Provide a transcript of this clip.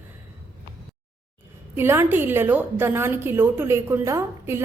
ఇలాంటి ఇళ్లలో ధనానికి లోటు లేకుండా.